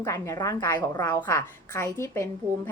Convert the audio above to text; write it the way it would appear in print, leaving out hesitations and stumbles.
กันในร่างกายของเราค่ะ ใครที่เป็นภูมิ